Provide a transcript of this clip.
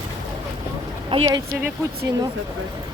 А яйця в яку ціну?